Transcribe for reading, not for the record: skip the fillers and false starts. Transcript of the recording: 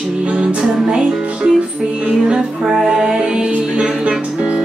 To make you feel afraid.